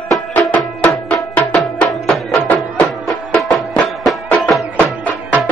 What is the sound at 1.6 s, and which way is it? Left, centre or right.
Music, centre.